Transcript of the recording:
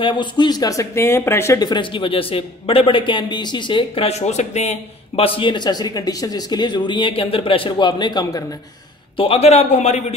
है वो स्क्वीज कर सकते हैं प्रेशर डिफरेंस की वजह से। बड़े बड़े कैन भी इसी से क्रश हो सकते हैं। बस ये नेसेसरी कंडीशंस इसके लिए ज़रूरी हैं कि अंदर प्रेशर को आपने कम करना है। तो अगर आपको हमारी वीडियो